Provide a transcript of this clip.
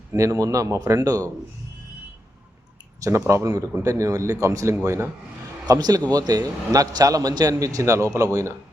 నేను మొన్న మా ఫ్రెండు చిన్న ప్రాబ్లం ఎదుర్కొంటే నేను వెళ్ళి కౌన్సిలింగ్ పోయినా. కౌన్సిలింగ్ పోతే నాకు చాలా మంచిగా అనిపించింది. ఆ లోపల పోయినా.